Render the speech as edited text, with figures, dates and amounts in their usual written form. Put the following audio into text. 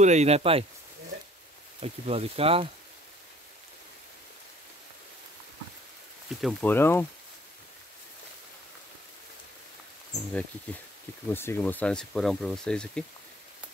Por aí, né, pai? É. Aqui pro lado de cá. Aqui tem um porão. Vamos ver aqui o que eu consigo mostrar nesse porão pra vocês aqui.